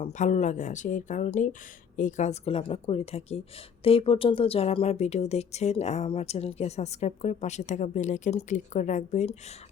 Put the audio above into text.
ভালো লাগে আসে। এর কারণেই এই কাজগুলো আমরা করে থাকি। তো এই পর্যন্ত যারা আমার ভিডিও দেখছেন, আমার চ্যানেলকে সাবস্ক্রাইব করে পাশে থাকা bell icon click করে রাখবেন।